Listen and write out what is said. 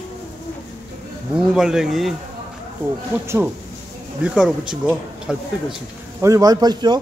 무말랭이 또 고추 밀가루 묻힌 거 잘 팔고 있습니다. 어머니 많이 파십시오.